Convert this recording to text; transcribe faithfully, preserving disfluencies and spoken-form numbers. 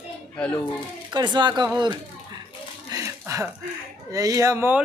Hello. करिश्मा कपूर। यही है mall.